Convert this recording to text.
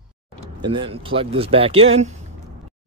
And then plug this back in.